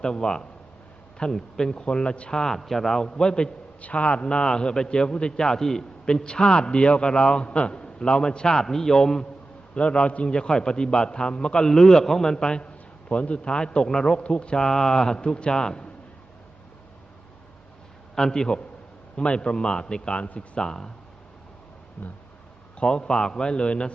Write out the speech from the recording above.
แต่ว่า ท่านเป็นคนละชาติกับเราไว้ไปชาติหน้าเหอะไปเจอพระพุทธเจ้าที่เป็นชาติเดียวกับเรา เรามันชาตินิยม แล้วเราจึงจะค่อยปฏิบัติธรรมมันก็เลือกของมันไปผลสุดท้ายตกนรกทุกชาติทุกชาติ อันที่หก ไม่ประมาทในการศึกษา ขอฝากไว้เลยนะ